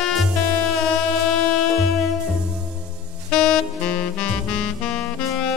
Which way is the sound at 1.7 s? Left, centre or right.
Centre.